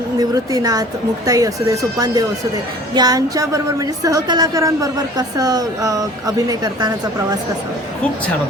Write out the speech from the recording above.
निवृत्तीनाथ, मुक्ताई असू दे, सोपानदेव असू दे, यांच्याबरोबर म्हणजे सहकलाकारांबरोबर कसं अभिनय करतानाचा प्रवास कसा होता? खूप छान.